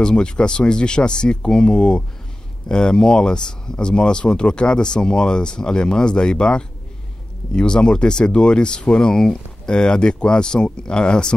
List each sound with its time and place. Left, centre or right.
0.0 s speech: left